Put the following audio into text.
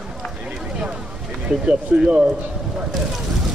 Picked up 2 yards.